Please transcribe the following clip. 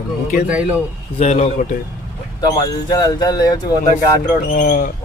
ఇంకేం? జైలో. జైలో ఒకటి. మొత్తం అల్చల్ అల్చల్ లేయొచ్చు, మొత్తం ఘాట్ రోడ్.